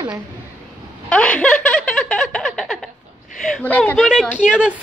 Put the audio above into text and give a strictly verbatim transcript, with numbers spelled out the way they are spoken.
Boneca um bonequinho da